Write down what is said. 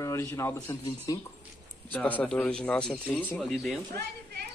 Original da 125. Espaçador original 125. Ali dentro.